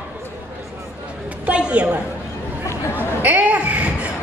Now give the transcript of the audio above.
Поела. Эх!